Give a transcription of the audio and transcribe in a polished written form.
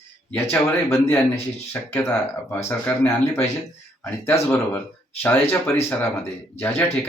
याच्यावरही बंदी आणण्याची शक्यता सरकारने आणली पाहिजे. आणि त्याचबरोबर शाळेच्या परिसरामध्ये ज्या ज्या ठिकाणी.